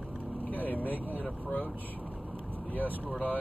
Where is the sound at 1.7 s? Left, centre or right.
Left.